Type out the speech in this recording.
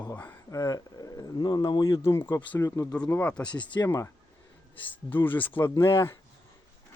Ну, на мою думку, абсолютно дурнувата система. Дуже складне.